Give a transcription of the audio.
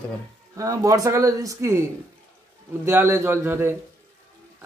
হ্যাঁ, বর্ষাকালে রিস্কি, দেয়ালে জল ঝরে।